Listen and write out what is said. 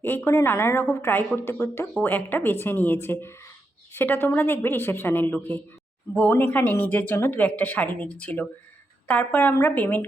এই করে নানান রকম ট্রাই করতে করতে ও একটা বেছে নিয়েছে, সেটা তোমরা দেখবে রিসেপশানের লুকে। বোন এখানে নিজের জন্য দু একটা শাড়ি দেখছিল। তারপর আমরা পেমেন্ট।